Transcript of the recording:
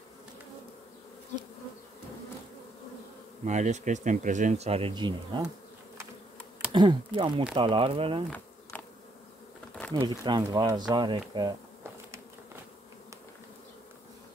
Mai ales că este în prezența reginei, da? Eu am mutat larvele. Nu zic transvazare că